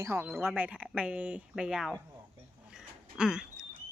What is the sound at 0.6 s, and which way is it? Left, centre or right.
Speech, right.